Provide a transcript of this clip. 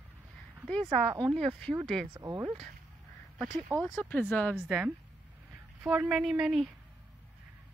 These are only a few days old, but he also preserves them for many, many.